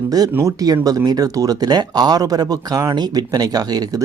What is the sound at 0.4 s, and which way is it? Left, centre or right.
Speech, right.